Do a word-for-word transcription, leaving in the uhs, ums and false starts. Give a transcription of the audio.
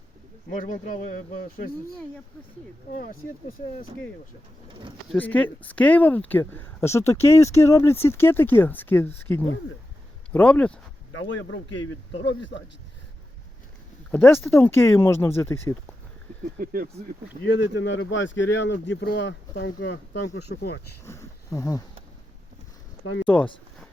Може, вам треба е, б- щось. Ні, ні, я про сітку. А, сітку ще з Києва ще. Чи з, Ки... з Києва тут таке? А що то київські роблять сітки такі ски- скидні? Роблять? Роблять? Да я брав в Києві, то роблять, значить. А де ж ти там в Києві можна взяти сітку? Їдете на рибальський ринок Дніпро, там, ко- там ко що хочеш. Ага. Там Сос.